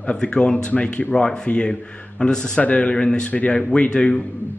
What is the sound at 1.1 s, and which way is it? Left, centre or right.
A man's voice, centre.